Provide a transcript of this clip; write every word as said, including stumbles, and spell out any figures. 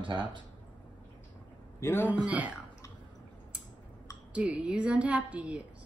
Untappd? You know? No. Do you use Untappd? Yes.